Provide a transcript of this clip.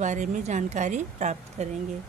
बारे में जानकारी प्राप्त करेंगे।